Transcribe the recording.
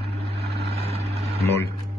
Ноль.